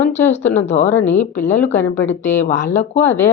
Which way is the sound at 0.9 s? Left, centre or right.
Centre.